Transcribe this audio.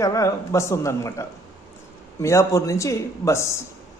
అలా బస్సు ఉందన్నమాట. మియాపూర్ నుంచి బస్.